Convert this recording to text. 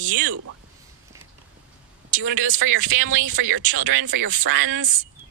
You. Do you want to do this for your family, for your children, for your friends?